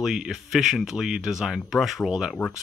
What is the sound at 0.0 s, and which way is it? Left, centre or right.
Speech, centre.